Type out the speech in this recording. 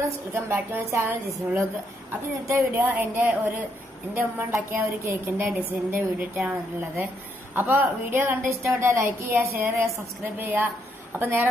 Welcome back to my channel Jisin vlog. അപ്പോൾ ഇന്നത്തെ video എന്റെ ഉമ്മ ഉണ്ടാക്കിയ ഒരു കേക്കിന്റെ ഡിസൈനിന്റെ വീഡിയോ ആണുള്ളത്. അപ്പോൾ വീഡിയോ കണ്ട് ഇഷ്ടപ്പെട്ടാൽ ലൈക്ക് ചെയ്യുക, ഷെയർ ചെയ്യുക, സബ്സ്ക്രൈബ് ചെയ്യുക. അപ്പോൾ നേരെ.